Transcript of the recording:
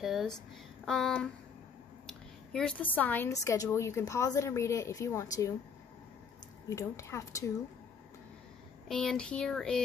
Here's the sign, the schedule. You can pause it and read it if you want to. You don't have to. And here